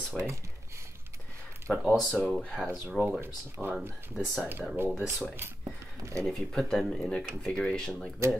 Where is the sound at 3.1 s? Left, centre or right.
Right.